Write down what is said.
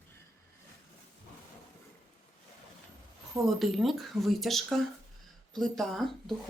Холодильник, витяжка, плита, духовка.